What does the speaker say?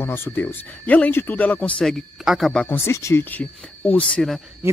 Nosso Deus. E além de tudo, ela consegue acabar com cistite, úlcera,